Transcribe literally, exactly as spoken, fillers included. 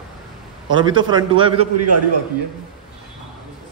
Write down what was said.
और अभी तो फ्रंट हुआ है, अभी तो पूरी गाड़ी बाकी है।